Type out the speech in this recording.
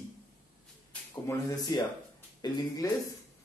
Como les decía, el inglés.